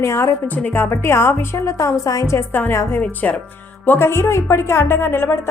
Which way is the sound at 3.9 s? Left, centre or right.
Left.